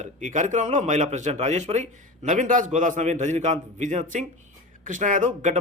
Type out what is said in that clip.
ఈ కార్యక్రమంలో మహిళా ప్రెసిడెంట్ రాజేశ్వరి, నవీన్ రాజ్, గోదాస్ నవీన్, రజనీకాంత్, విజయనాథ్ సింగ్, కృష్ణ యాదవ్, గడ్డ.